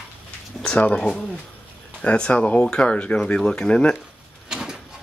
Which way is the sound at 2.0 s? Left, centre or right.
Centre.